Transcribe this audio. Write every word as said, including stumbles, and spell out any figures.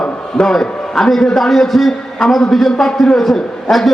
নয়। আমি এখানে দাঁড়িয়েছি, আমাদের দুজন প্রার্থী রয়েছেন, একজন।